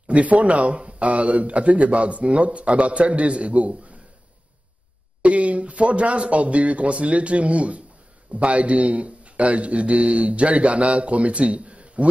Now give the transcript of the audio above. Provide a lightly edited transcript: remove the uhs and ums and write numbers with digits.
Before now, I think about 10 days ago, in furtherance of the reconciliatory move by the Jerry Gana committee,